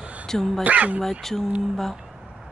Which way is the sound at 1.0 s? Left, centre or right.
Centre.